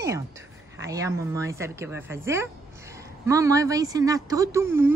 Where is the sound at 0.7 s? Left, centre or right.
Centre.